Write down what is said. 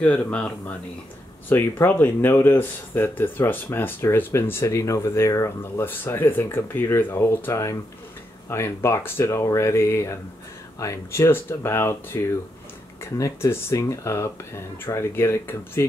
Good amount of money. So you probably notice that the Thrustmaster has been sitting over there on the left side of the computer the whole time. I unboxed it already, and I'm just about to connect this thing up and try to get it configured.